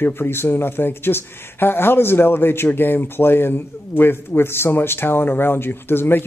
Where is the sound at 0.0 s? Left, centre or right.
Left.